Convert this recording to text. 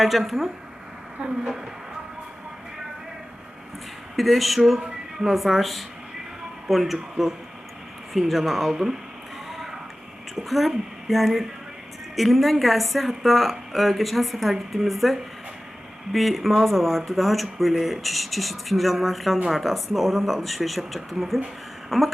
Geleceğim, tamam. Tamam. Bir de şu nazar boncuklu fincanı aldım. O kadar yani elimden gelse, hatta geçen sefer gittiğimizde bir mağaza vardı. Daha çok böyle çeşit çeşit fincanlar falan vardı. Aslında oradan da alışveriş yapacaktım bugün. Ama